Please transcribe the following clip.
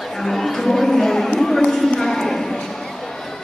At 4 we have University Take.